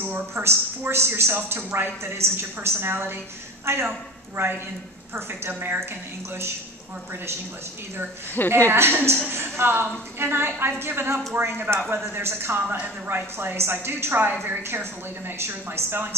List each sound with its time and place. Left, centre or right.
0.0 s a woman's voice: right
5.5 s a woman's voice: right
8.5 s a woman's voice: right
12.6 s a woman's voice: right